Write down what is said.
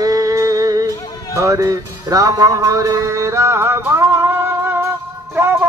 Hare Ram Hare Ram Ram.